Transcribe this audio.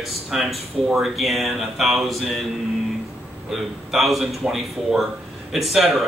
Times 4 again, 1,000, 1,024, etc.